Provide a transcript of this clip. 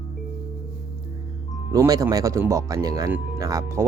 รู้ไหมทำไมเขาถึงบอกกันอย่างนั้นนะครับเพราะ